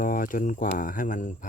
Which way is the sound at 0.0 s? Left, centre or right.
Left.